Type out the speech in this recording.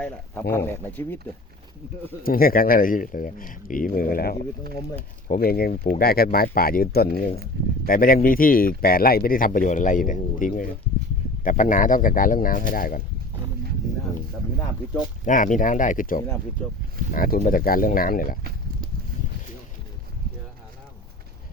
ละทำครั้งแรกในชีวิตเลย ครั้งแรกในชีวิตเลยฝีมือแล้ว ชีวิตต้องงมเลย ผมเองยังปลูกได้แค่ไม้ป่ายืนต้นยังแต่มันยังมีที่8 ไร่ไม่ได้ทำประโยชน์อะไรเลยทิ้งไว้แต่ปัญหาต้องจัดการเรื่องน้ำให้ได้ก่อน มีน้ำถ้ามีน้ำคือจบ มีน้ำได้คือจบ มีน้ำคือจบ หาทุนมาจัดการเรื่องน้ำเนี่ยแหละ เดี๋ยวหาน้ำ